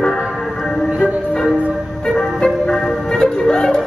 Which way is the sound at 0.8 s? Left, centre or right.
Centre.